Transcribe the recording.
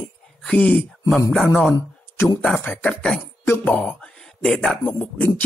Khi mầm đang non, chúng ta phải cắt cành, tước bỏ để đạt một mục đích.